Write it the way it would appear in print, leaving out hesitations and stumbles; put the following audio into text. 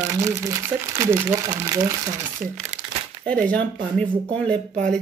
Parmi vous, cette fille de joie en bon français. Il y a des gens parmi vous, quand on les parle,